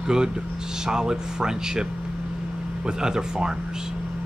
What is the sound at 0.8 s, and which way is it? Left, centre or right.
Speech, centre.